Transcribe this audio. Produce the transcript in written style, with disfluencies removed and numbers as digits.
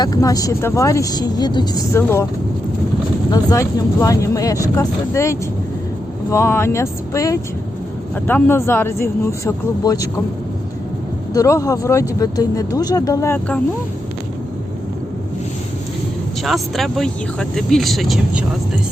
Як наші товариші їдуть в село. На задньому плані мишка сидить, Ваня спить, а там Назар зігнувся клубочком. Дорога вроді би то й не дуже далека, ну час треба їхати, більше, ніж час десь.